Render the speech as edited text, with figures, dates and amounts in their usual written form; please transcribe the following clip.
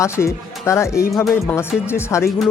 আসে তারা এইভাবে বাঁশের যে সারিগুলো।